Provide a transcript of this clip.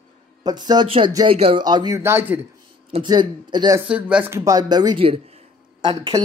But Searcher and Jago are reunited and they're soon rescued by Meridian and